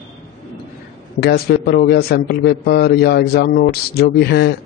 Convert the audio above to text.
Gas paper हो गया, sample paper या एग्ज़ाम नोट्स जो भी हैं।